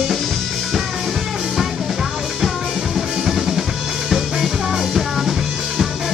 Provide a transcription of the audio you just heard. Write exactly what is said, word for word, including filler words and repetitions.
那年迈的老头不断说着。